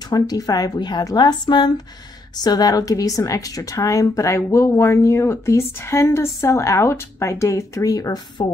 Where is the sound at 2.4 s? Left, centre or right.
Left.